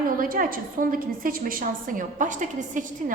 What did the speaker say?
Olacağı için sondakini seçme şansın yok. Baştakini seçtiğin